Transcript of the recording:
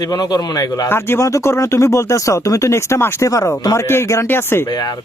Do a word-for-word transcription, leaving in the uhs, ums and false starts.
জীবনও করবো না এগুলো। আর জীবনে তো করবে না তুমি বলতেছো, তুমি তো নেক্সট টাইম আসতে পারো, তোমার কি গ্যারান্টি আছে? ভাই আর।